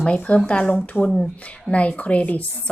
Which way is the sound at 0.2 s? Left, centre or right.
Left.